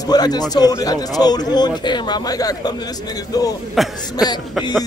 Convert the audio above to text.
What I just told it on camera. I might gotta come to this nigga's door, smack these.